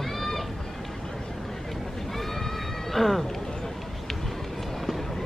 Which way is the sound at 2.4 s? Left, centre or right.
Centre.